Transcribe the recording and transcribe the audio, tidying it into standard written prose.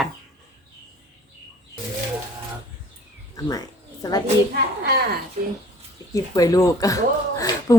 เอาใหม่สวัสดีค่ะ กินกล้วยลูก เพิ่ง